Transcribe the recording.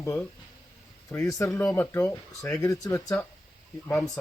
ഫ്രീസറിലോ മറ്റോ ശേഖരിച്ചു വെച്ച മാംസം.